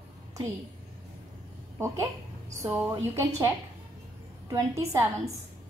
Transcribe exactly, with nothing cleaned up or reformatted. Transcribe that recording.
three. Okay, so you can check twenty-seven.